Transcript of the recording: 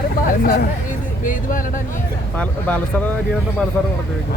ബാലസാറ് അനിയനെന്ന് ബാലസാറ് പറഞ്ഞു.